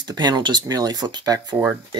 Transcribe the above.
The panel just merely flips back forward.